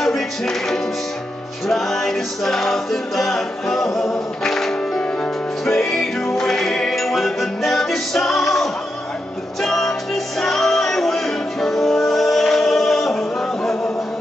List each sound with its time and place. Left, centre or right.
0.0 s music: centre